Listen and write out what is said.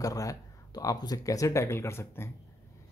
कर रहा है तो आप उसे कैसे टैकल कर सकते हैं।